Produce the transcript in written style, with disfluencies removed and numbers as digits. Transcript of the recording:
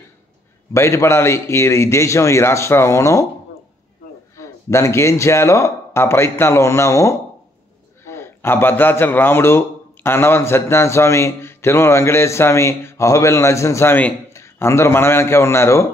బయటపడాలి ఈ దేశం, ఈ రాష్ట్రమును. దానికి ఏం చేయాలో ఆ ప్రయత్నాల్లో ఉన్నాము. ఆ భద్రాచల రాముడు, అన్నవరం సత్యనారాయణ స్వామి, తిరుమల వెంకటేశ్వర స్వామి, అహోబిల నరసింహస్వామి అందరూ మన వెనకే ఉన్నారు.